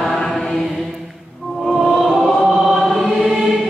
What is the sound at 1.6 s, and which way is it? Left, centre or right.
Music, centre.